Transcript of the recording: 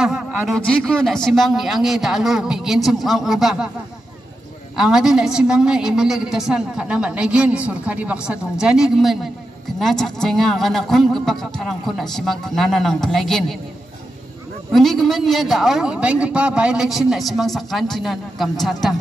Aro jeko na·simang re·ange da·alo bi·genchim ong·oba, angade na·simangna MLA gitasan ka·na man·aigen, sorkari baksa dongjani gimin knachakjaenga aganakon gipa kattarangko na·simang knana nangpilaigen. Uni gimin ia da·o re·baenggipa by-election na·simang sakantinan gamchata.